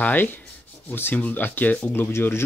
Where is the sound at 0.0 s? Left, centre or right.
Left.